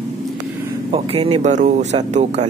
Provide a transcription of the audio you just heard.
Oke, ini baru satu kali.